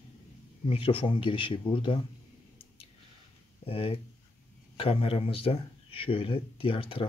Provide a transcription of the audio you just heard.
Mikrofon girişi burada. Kameramızda şöyle diğer taraf.